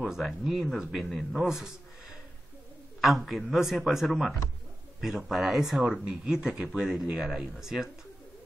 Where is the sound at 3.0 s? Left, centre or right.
Centre.